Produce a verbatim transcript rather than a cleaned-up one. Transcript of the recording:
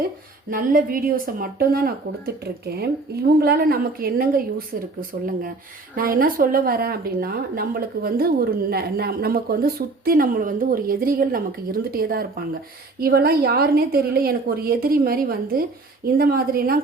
நல்ல வீடியோஸை மட்டும்தான் நான் கொடுத்துட்ருக்கேன். இவங்களால நமக்கு என்னங்க யூஸ் இருக்குது சொல்லுங்கள். நான் என்ன சொல்ல வரேன் அப்படின்னா, நம்மளுக்கு வந்து ஒரு நமக்கு வந்து சுற்றி நம்மளை வந்து ஒரு எதிரிகள் நமக்கு இருந்துகிட்டே தான் இருப்பாங்க. இவெல்லாம் யாருன்னே தெரியல, எனக்கு ஒரு எதிரி மாதிரி வந்து இந்த மாதிரிலாம்.